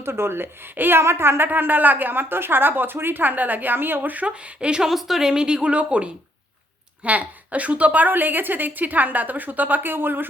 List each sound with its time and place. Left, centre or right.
0.0 s speech: right
1.5 s a woman's voice: right
4.1 s speech: right
4.8 s a woman's voice: centre; by 10.2 s right